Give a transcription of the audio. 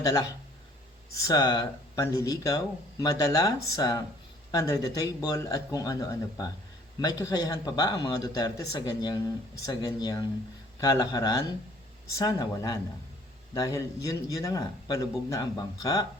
Madala sa panliligaw, madala sa under the table at kung ano-ano pa. May kakayahan pa ba ang mga Duterte sa ganyang kalakaran? Sana wala na. Dahil yun na nga, palubog na ang bangka.